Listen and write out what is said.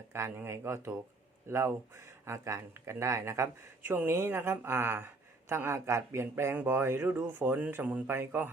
อาการยังไงก็ถูกเล่าอาการกันได้นะครับ ช่วงนี้นะครับ ทั้งอากาศเปลี่ยนแปลงบ่อยฤดูฝนสมุนไพรก็